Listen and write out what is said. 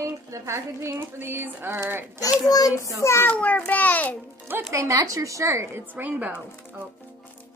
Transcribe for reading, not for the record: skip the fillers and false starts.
The packaging for these are definitely so sour, babe. Look, they match your shirt. It's rainbow. Oh.